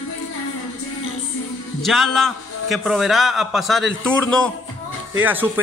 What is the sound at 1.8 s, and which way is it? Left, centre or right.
A man's voice, centre.